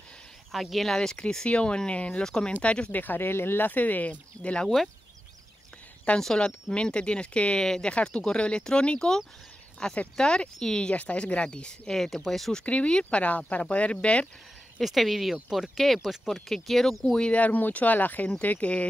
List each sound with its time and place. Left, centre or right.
0.5 s speech: centre
3.0 s speech: left
6.1 s speech: centre
11.9 s speech: centre
12.6 s speech: centre
14.8 s speech: centre
17.2 s speech: left